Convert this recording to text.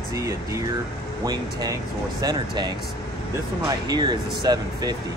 A Deere, wing tanks, or center tanks. This one right here is a 750.